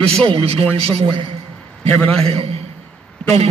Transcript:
The soul is going somewhere, heaven or hell. Don't